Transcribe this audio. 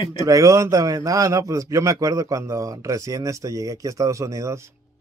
Pregúntame. No, no, pues yo me acuerdo cuando recién llegué aquí a Estados Unidos.